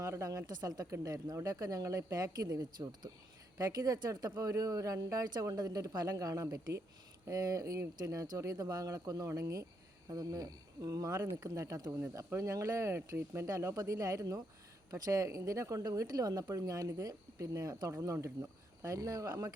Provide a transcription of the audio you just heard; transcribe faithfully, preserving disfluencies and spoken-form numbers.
മാറുടെ അങ്ങനത്തെ സ്ഥലത്തൊക്കെ ഉണ്ടായിരുന്നു. അവിടെയൊക്കെ ഞങ്ങൾ പാക്ക് ചെയ്ത് വെച്ച് കൊടുത്തു. പാക്ക് ചെയ്ത് വെച്ചെടുത്തപ്പോൾ ഒരു രണ്ടാഴ്ച കൊണ്ട് അതിൻ്റെ ഒരു ഫലം കാണാൻ പറ്റി. ഈ പിന്നെ ചൊറിയുന്ന ഭാഗങ്ങളൊക്കെ ഒന്ന് ഉണങ്ങി അതൊന്ന് മാറി നിൽക്കുന്നതായിട്ടാണ് തോന്നിയത്. അപ്പോൾ ഞങ്ങൾ ട്രീറ്റ്മെൻറ്റ് അലോപ്പതിയിലായിരുന്നു. പക്ഷേ ഇതിനെ കൊണ്ട് വീട്ടിൽ വന്നപ്പോഴും ഞാനിത് പിന്നെ തുടർന്നുകൊണ്ടിരുന്നു. അതിന് അമ്മയ്ക്ക്.